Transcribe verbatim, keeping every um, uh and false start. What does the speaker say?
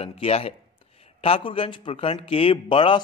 किया है। ठाकुरगंज प्रखंड के बड़ा।